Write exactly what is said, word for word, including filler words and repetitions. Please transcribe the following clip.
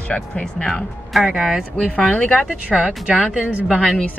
Truck place now. All right guys, we finally got the truck. Jonathan's behind me.